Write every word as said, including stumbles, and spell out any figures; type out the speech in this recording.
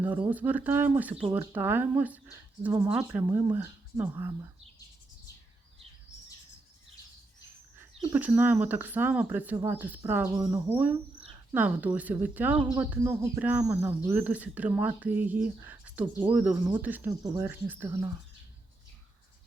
Розвертаємося, повертаємось з двома прямими ногами. І починаємо так само працювати з правою ногою. На вдосі витягувати ногу прямо, на видосі тримати її стопою до внутрішньої поверхні стегна.